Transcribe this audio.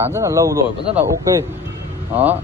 Bán rất là lâu rồi, vẫn rất là ok. Đó.